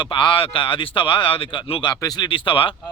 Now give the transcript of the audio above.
అది ఇస్తావా? అది నువ్వు ఆ ఫెసిలిటీ ఇస్తావా?